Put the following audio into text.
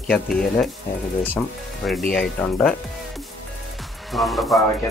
തീയൽ ഏകദേശം റെഡി ആയിട്ടുണ്ട്. നമ്മുടെ പാവയ്ക്ക.